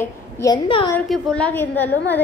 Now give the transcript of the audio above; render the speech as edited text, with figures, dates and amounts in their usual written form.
எந்த ஆரோக்கிய பொருளாக இருந்தாலும் அதை.